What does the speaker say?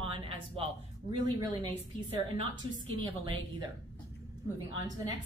On as well. Really, really nice piece there, and not too skinny of a leg either. Moving on to the next.